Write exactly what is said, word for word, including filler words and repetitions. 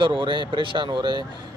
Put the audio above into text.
हो रहे हैं, परेशान हो रहे हैं।